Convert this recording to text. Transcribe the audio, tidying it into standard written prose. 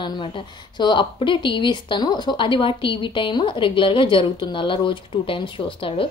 అనమాట. సో అప్పుడే టీవీ ఇస్తాను. సో అది వాడి టీవీ టైం రెగ్యులర్గా జరుగుతుంది. అలా రోజుకి 2 టైమ్స్ చూస్తాడు.